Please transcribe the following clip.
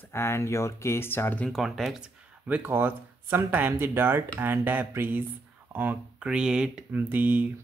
and your case charging contacts, because sometimes the dirt and debris create the